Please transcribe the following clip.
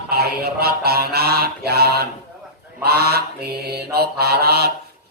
ไตรรัตนญาณ มณีนพรัตน์